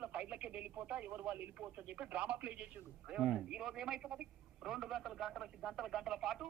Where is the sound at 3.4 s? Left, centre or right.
Centre.